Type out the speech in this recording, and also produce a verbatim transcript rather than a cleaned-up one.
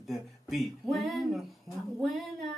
The beat. When, when I.